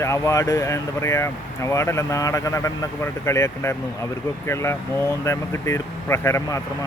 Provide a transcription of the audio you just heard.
Award, എന്താ പറയുക, അവാർഡല്ല, നാടക നടൻ എന്നൊക്കെ പറഞ്ഞിട്ട് കളിയാക്കുന്നുണ്ടായിരുന്നു. അവർക്കൊക്കെയുള്ള മോന്തേമ കിട്ടിയ ഒരു പ്രഹരം മാത്രമാണ്.